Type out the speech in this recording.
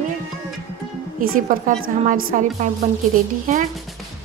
इसी प्रकार से हमारी सारी पाइप बन के रेडी है।